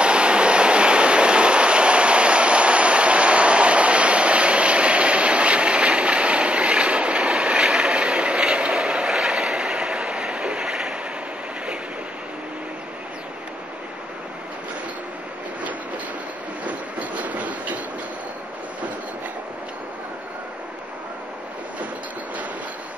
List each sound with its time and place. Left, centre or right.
0.0 s train: right
16.6 s train: right